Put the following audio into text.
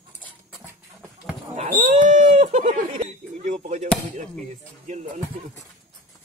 Juga pokoknya lagi.